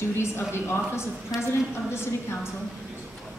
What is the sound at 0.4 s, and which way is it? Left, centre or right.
Speech, left.